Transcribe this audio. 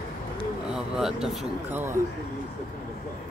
I have that different colour.